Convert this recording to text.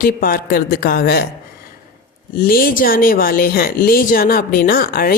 பார்க்கறதுக்காக. லே ஜானே வாலே ஹேன், லே ஜானா அப்படின்னா.